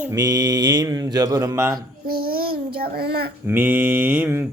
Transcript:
মিম জবর মা। মিম জবর মা। মিম।